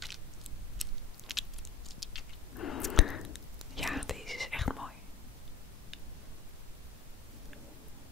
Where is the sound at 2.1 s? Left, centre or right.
Left.